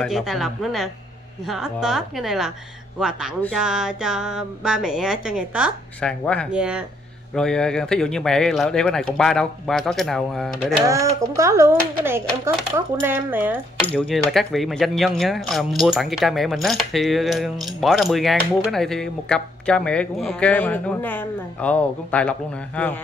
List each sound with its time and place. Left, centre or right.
0.0 s speech: centre
10.9 s speech: centre